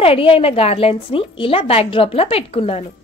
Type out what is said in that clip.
Ready అయిన garlands ని ఇలా బ్యాక్ డ్రాప్ లా పెట్టుకున్నాను.